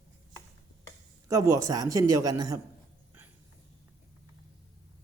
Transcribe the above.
ก็บวก 3 เช่นเดียวกันนะครับ